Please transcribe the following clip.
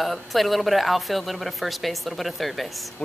Played a little bit of outfield, a little bit of first base, a little bit of third base.